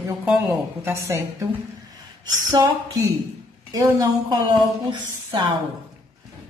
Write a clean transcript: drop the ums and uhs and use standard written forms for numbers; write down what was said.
Eu coloco, tá certo? Só que eu não coloco sal.